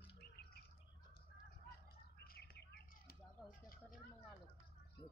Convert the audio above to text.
ज्यादा हो ट्रैक्टर मंगा लो।